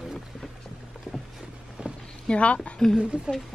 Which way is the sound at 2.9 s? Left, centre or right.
Right.